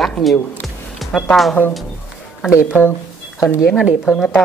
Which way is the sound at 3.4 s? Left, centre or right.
Left.